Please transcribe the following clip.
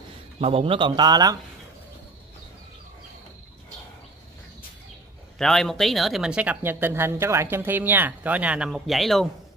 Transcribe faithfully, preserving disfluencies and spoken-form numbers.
Mà bụng nó còn to lắm. Rồi một tí nữa thì mình sẽ cập nhật tình hình cho các bạn xem thêm nha. Coi nè, nằm một dãy luôn.